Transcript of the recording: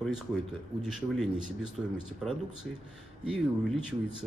Происходит удешевление себестоимости продукции и увеличивается.